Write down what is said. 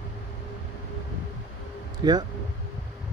Yeah.